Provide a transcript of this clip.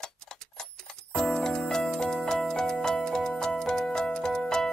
(no speech)